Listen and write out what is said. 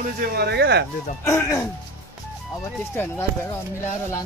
चाहिँ मऱ्यो क्या। अब त्यस्तै होइन दाजुभाइहरू, मिलाएर लानु।